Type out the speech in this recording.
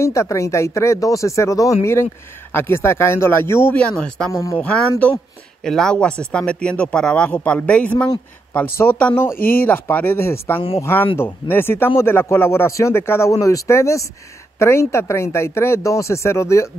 30 33 12 02. Miren, aquí está cayendo la lluvia, nos estamos mojando. El agua se está metiendo para abajo, para el basement, para el sótano, y las paredes se están mojando. Necesitamos de la colaboración de cada uno de ustedes. 30 33 12 02.